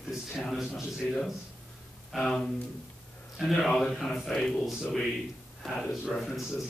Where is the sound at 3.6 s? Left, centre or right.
Centre.